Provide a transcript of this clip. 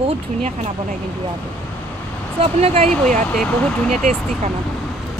বহুত ধুনীয়া খানা বনায় কিন্তু ইয়াতে। চ' আপোনালোকে আহিব ইয়াতে, বহুত ধুনীয়া টেষ্টি খানা।